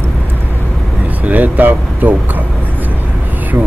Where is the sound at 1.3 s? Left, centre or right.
Right.